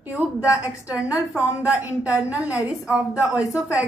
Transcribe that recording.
Tube the external from the internal nares of the oesophagus.